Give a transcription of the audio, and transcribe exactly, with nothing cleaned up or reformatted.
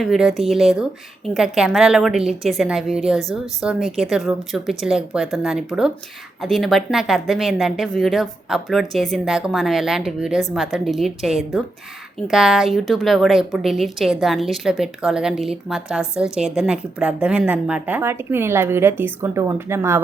Video తీయలేదు. ఇంకా కెమెరాలో కూడా డిలీట్ చేశాను ఆ వీడియోస్. సో మీకైతే రూమ్ చూపించలేకపోతున్నాను ఇప్పుడు. దీన్ని బట్టి నాకు అర్థమైందంటే వీడియో అప్లోడ్ చేసిన దాకా మనం ఎలాంటి వీడియోస్ మాత్రం డిలీట్ చేయొద్దు. ఇంకా యూట్యూబ్లో కూడా ఎప్పుడు డిలీట్ చేయొద్దు, అన్లిస్ట్లో పెట్టుకోవాలి కానీ డిలీట్ మాత్రం అస్సలు చేయొద్దని నాకు ఇప్పుడు అర్థమైందనమాట. వాటికి నేను ఇలా వీడియో తీసుకుంటూ ఉంటుంటే మా.